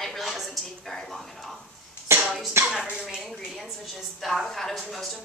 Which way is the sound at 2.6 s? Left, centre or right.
Right.